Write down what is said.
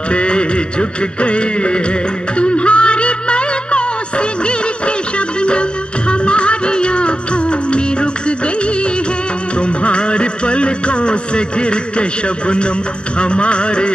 ते झुक गई है। तुम्हारी पलकों से गिर के शबनम हमारी आंखों में रुक गई है। तुम्हारी पलकों से गिर के शबनम हमारी।